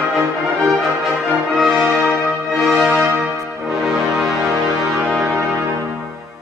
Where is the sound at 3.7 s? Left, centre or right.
Centre.